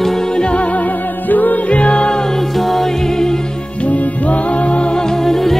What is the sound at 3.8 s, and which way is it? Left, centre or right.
Music, left.